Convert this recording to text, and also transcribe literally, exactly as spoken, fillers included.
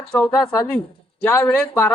चौदा साली ज्या वेळेस बारा.